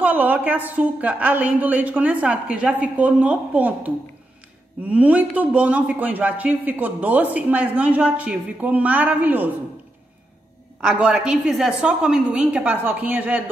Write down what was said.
Coloque açúcar além do leite condensado, porque já ficou no ponto. Muito bom, não ficou enjoativo, ficou doce, mas não enjoativo, ficou maravilhoso. Agora, quem fizer só com amendoim, que a paçoquinha já é